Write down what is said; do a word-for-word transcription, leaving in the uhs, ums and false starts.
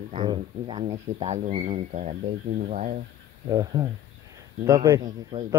जान्ने सिपालु हुनुहुन्थ्यो र बेचिदिनु भयो। तपाईँ। कोही।